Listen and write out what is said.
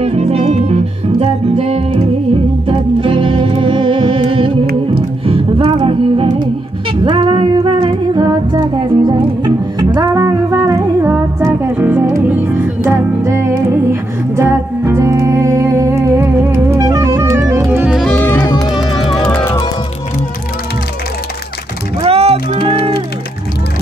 That day, that day.